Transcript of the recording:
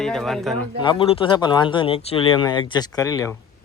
વાંધો નહીં, નબળું તો છે પણ વાંધો નહીં, એકચ્યુઅલી અમે એડજસ્ટ કરી લેવું.